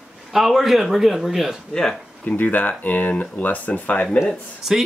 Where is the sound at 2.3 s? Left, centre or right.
Left.